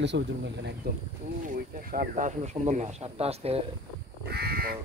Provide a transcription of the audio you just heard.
ছবি তুলবো এখানে একদম। সারটা আসলে সুন্দর না, সারটা আসতে।